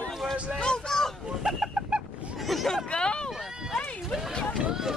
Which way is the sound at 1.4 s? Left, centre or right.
Centre.